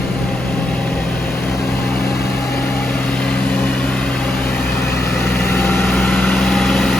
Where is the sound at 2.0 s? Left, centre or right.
Left.